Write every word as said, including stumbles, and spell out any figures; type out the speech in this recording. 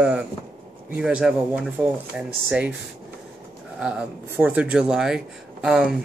Uh, you guys have a wonderful and safe um, fourth of July. Um,